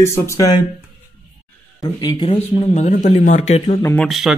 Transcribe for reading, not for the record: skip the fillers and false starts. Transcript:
Subscribe. ఈరోజు మనం మదనపల్లి మార్కెట్లో టమోటా స్టాక్.